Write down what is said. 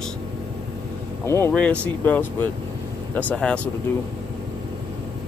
I want red seat belts, but that's a hassle to do.